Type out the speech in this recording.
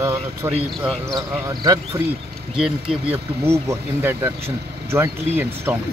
Sorry, drug-free J&K. We have to move in that direction jointly and strongly.